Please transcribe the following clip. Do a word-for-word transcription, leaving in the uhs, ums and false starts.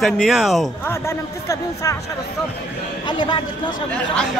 مستنياه اهو. آه ده أنا متصلة بيهم الساعة عشرة الصبح، قال لي بعد اتناشر.